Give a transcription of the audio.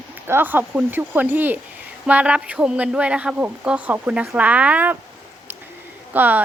ก็ขอบคุณทุกคนที่มารับชมกันด้วยนะครับผมก็ขอบคุณนะครับ ก็